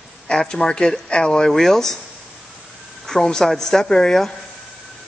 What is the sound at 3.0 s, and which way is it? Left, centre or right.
Speech, centre.